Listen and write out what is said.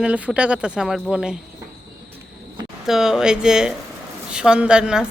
ফুটা করতেছে আমার বোনে। তো এই যে সন্ধ্যার।